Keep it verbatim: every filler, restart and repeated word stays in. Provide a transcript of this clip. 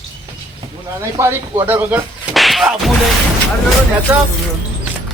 હું ના નહીં પાડી ઓર્ડર વગર આબુ નહીં. અરે નેતા.